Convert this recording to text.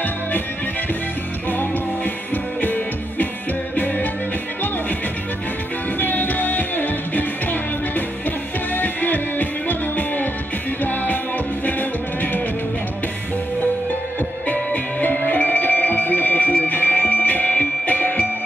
Como suele suceder. ¿Cómo? Me duele tus manos, sé que me muero si ya no te vuelvo. Así es, así es.